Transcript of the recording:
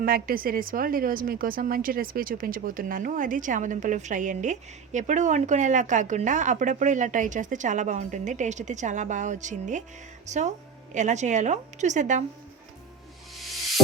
Back to Siri's World. ఈరోజు మీకోసం మంచి రెసిపీ చూపించబోతున్నాను. అది చామదుంపలు ఫ్రై అండి. ఎప్పుడూ వండుకునేలా కాకుండా అప్పుడప్పుడు ఇలా ట్రై చేస్తే చాలా బాగుంటుంది. టేస్ట్ అయితే చాలా బాగా వచ్చింది. సో ఎలా చేయాలో చూసేద్దాం.